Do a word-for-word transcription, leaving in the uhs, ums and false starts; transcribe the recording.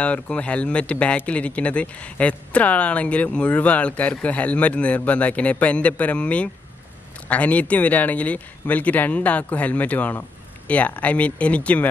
എല്ലാവർക്കും ഹെൽമെറ്റ് ബാക്കിലിരിക്കുന്നത് എത്ര ആളാണെങ്കിലും മുഴുവൻ ആൾക്കാർക്കും ഹെൽമെറ്റ് നിർബന്ധമാക്കിയാണ്. ഇപ്പം എന്റെ പെരമ്മയും അനിയത്തിയും വരികയാണെങ്കിൽ ഇവർക്ക് രണ്ടാൾക്കും ഹെൽമെറ്റ് വേണം. യാ, I mean എനിക്കും വേണം.